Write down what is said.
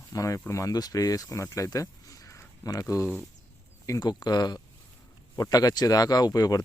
మనం ఇప్పుడు మందు స్ప్రే చేసుకున్నట్లయితే మనకు ఇంకొక పొట్టకచ్చేదాకా ఉపయోగపడుతుంది.